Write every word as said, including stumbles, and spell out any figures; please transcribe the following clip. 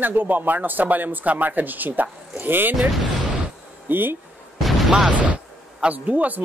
Na Globalmar nós trabalhamos com a marca de tinta Renner e Mazza. As duas